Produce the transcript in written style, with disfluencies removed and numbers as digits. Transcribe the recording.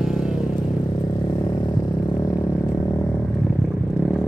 (no speech)